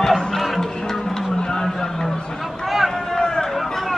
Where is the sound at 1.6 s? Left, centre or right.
Centre.